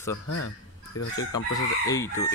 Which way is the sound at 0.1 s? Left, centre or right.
Left.